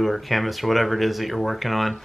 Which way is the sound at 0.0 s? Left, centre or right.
Centre.